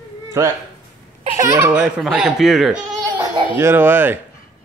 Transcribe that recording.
Quit. Get away from my computer. Get away.